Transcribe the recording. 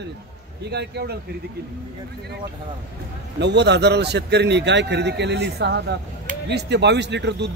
ही गाय केवढ्याला खरेदी केली? 90,000ला शेतकऱ्यांनी गाय खरेदी केलेली. 6 दात, 20 ते 22 लिटर दूध.